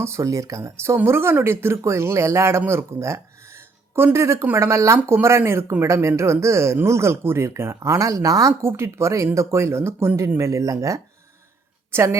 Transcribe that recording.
சொல்லியிருக்காங்க. ஸோ முருகனுடைய திருக்கோயில்கள் எல்லா இடமும் இருக்குங்க. குன்றிருக்கும் இடமெல்லாம் குமரன் இருக்கும் இடம் என்று வந்து நூல்கள் கூறியிருக்காங்க. ஆனால் நான் கூப்பிட்டுட்டு போகிற இந்த கோயில் வந்து குன்றின் மேல் இல்லைங்க. சென்னை.